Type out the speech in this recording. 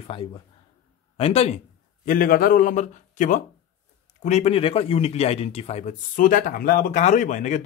भयो, होइन त नि? यसले गर्दा रोल नम्बर के भयो? कुनै पनि record uniquely identify भयो। सो that हामीलाई अब गाह्रै भएन कि।